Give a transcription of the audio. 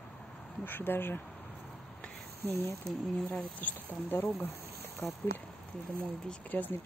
Больше даже мне не нравится, что там дорога, такая пыль. Я домой весь грязный.